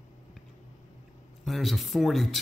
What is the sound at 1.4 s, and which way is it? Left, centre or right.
Speech, centre.